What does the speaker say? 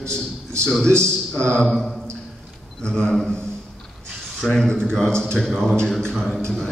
So this, and I'm praying that the gods of technology are kind tonight.